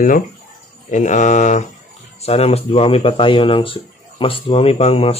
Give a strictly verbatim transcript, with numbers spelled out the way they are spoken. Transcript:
No? And uh, sana mas dumami pa tayo ng mas dumami pang mga.